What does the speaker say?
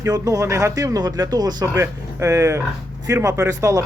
Одного негативного для того, щоб фірма перестала.